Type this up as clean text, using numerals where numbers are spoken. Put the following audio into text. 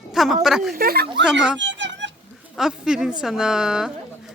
Tamam bırak. Tamam. Aferin sana.